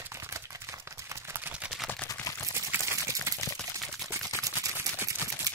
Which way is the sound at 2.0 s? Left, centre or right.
Left.